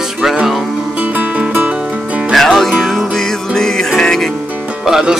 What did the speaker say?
Rounds. Now you leave me hanging by the